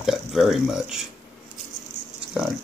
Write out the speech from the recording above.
That very much. It's got